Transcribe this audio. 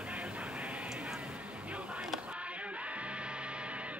There's a hang-up, you'll find the Spider-Man.